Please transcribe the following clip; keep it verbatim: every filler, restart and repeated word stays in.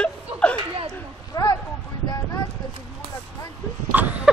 Praegu, kui te näete, siis mul läks lant.